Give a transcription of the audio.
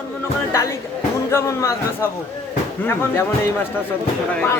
মনে করেন ডালি মন কেমন মাছ বেচাবো এখন। যেমন এই মাছটা 1400 টাকা।